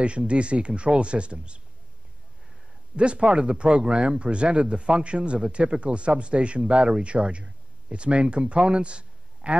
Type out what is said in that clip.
DC control systems. This part of the program presented the functions of a typical substation battery charger, its main components, and